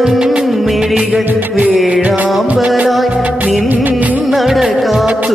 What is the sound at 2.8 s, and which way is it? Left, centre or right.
Music, centre.